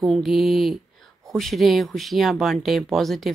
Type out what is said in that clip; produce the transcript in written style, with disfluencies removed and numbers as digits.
होंगी। खुश रहें, खुशियाँ बांटें, पॉजिटिव।